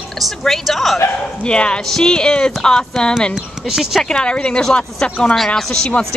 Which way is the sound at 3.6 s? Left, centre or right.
Centre.